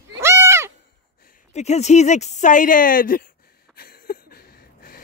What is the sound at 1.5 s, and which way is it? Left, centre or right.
Speech, left.